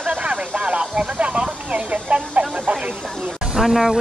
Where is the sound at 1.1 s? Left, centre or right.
Right.